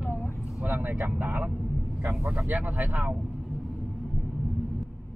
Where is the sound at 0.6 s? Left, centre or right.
Right.